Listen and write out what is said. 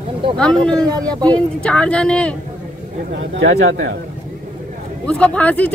हम 3-4 जन हैं। क्या चाहते हैं आप? उसको फांसी।